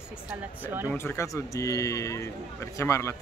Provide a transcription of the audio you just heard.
Installazione? Abbiamo cercato di richiamare l'attenzione.